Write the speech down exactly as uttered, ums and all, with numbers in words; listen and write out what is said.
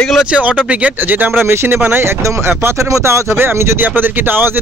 এগুলো হচ্ছে auto briquette, যেটা আমরা মেশিনে বানাই, একদম পাথরের মতো আওয়াজ হবে। আমি যদি আপনাদেরকে এটা আওয়াজ।